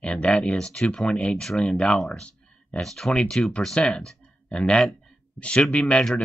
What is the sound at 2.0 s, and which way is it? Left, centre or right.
Speech, centre.